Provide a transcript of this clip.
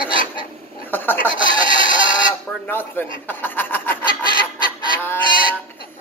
For nothing.